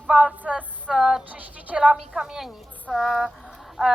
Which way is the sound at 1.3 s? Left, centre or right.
Right.